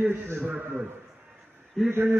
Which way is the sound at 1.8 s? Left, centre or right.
Centre.